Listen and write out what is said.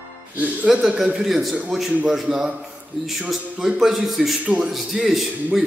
Эта конференция очень важна еще с той позиции, что здесь мы